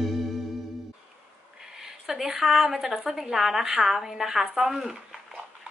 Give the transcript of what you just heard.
สวัสดีค่ะมาเจอกับส้มอีกแล้วนะคะวันนี้นะคะส้ม